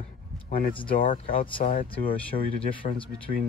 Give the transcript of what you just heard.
When it's dark outside to show you the difference between